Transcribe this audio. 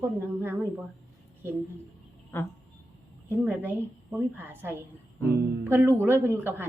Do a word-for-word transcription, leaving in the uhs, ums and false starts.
คนนางนางไม่บ่เห็นหั่น อ่ะ เห็นแบบใดบ่มีผ้าใส่หั่น อืม เพิ่นรู้เลยเพิ่นอยู่กับหัน